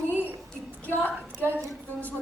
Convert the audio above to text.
मी इतक्या इतक्या hit films.